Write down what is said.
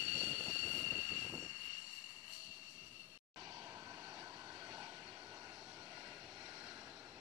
(no speech)